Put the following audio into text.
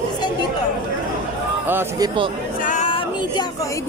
Saan dito? Oh, sige po. Sa media ko,